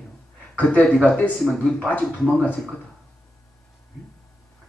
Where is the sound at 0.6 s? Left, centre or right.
Centre.